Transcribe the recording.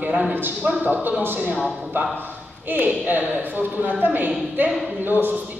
Era nel 58, non se ne occupa e fortunatamente lo sostituisce.